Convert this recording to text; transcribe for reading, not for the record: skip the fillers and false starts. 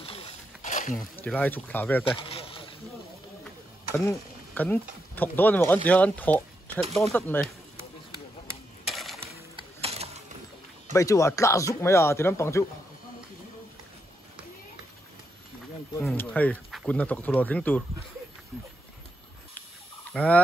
Tilai chhuk thla vel te kan thawk dawn emaw kan ti a, kan thawh thelh dawn tlat mai. Bai chu a tla zuk mai a ti lampang chu. Hei kut hnathawk thu hlawhtling tur.